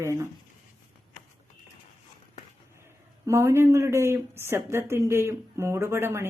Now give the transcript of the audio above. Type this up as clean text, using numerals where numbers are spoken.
വേണം. മൗനങ്ങളുടെയും ശബ്ദത്തിന്റെയും മൂടുപടമണി.